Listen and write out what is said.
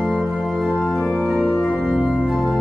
(no speech)